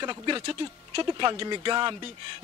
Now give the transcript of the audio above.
Nakubwira cyo dupanga imigambi.